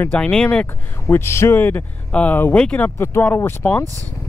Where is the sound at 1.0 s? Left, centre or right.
Left.